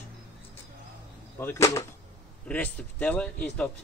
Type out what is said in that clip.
Wat ik u nog rest te vertellen is dat